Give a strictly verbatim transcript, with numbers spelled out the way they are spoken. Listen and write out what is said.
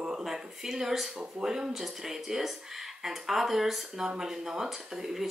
Like fillers for volume, just Radiesse, and others normally not. We